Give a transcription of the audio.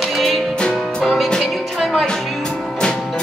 Mommy, can you tie my shoe?